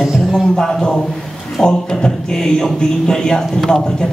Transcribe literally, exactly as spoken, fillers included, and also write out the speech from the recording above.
Non vado oltre perché io ho vinto e gli altri no, perché.